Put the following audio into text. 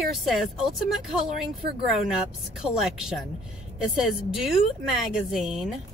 Here says Ultimate Coloring for Grown-Ups Collection. It says Do Magazine.